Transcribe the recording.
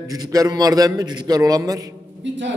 Cücüklerim vardı emmi, cücükler olanlar. Bir tane.